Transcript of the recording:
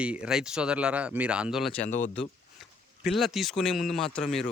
రైతు సోదరులారా, మీరు ఆందోళన చెందవద్దు. పిల్ల తీసుకునే ముందు మాత్రం మీరు.